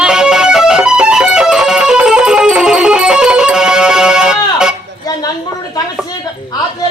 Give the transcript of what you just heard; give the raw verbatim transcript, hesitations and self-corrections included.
என் நண்பனோட தங்கச்சி ஆத்துல.